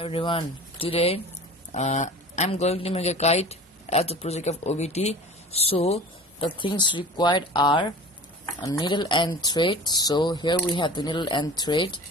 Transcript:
Everyone, today I'm going to make a kite as the project of OBT. So the things required are a needle and thread. So here we have the needle and thread.